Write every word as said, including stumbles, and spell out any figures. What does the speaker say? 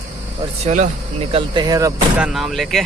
और चलो निकलते हैं रब का नाम लेके।